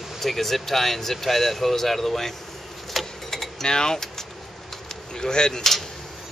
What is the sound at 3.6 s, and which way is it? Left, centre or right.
Speech, left.